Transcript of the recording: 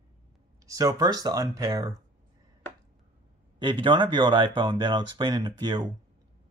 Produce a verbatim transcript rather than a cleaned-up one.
So first, the unpair. If you don't have your old iPhone, then I'll explain in a few.